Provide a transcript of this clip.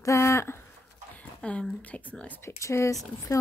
That. Take some nice pictures and film.